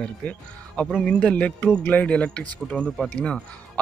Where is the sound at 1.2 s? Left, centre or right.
Centre.